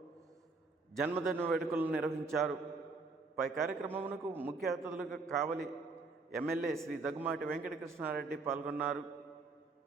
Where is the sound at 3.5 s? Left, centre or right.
Centre.